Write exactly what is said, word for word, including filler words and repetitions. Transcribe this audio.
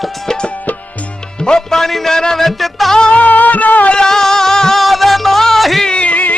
हो पानी नहरां विच तार आया वे माही।